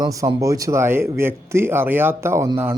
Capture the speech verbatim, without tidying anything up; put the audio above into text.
സംഭവിച്ചതായി വ്യക്തി അറിയാത്ത ഒന്നാണ്.